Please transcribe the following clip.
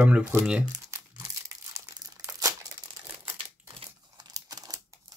Comme le premier.